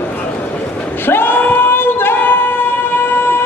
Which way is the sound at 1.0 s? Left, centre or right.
Left.